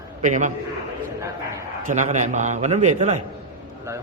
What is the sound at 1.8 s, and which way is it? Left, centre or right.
A man's voice, right.